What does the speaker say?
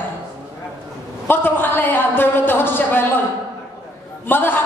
Horta waxaan leeyahay dowladda Hirshabeelle madaxa.